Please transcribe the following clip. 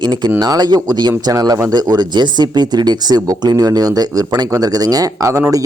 இன்னைக்கு நாளைய உதயம் சேனலில் வந்து ஒரு JCB 3DX Poclain வண்டி வந்து விற்பனைக்கு வந்திருக்குதுங்க. அதனுடைய